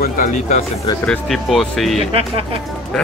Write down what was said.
Alitas entre tres tipos y...